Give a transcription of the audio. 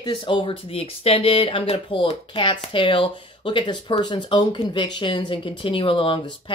This over to the extended. I'm going to pull a cat's tail, look at this person's own convictions, and continue along this path.